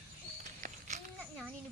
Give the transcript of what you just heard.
ഞാനിനി.